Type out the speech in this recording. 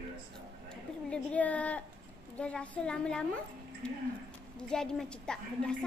Tapi bila-bila dia rasa lama-lama, dia jadi macam tak pedas.